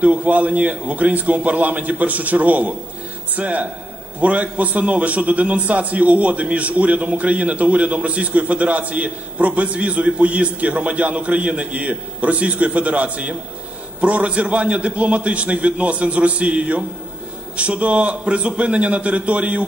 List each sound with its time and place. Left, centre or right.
0.0 s a man's voice: right